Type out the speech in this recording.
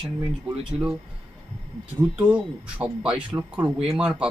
Bench বলেছিল দ্রুত সব 22 লক্ষর ওএমআর।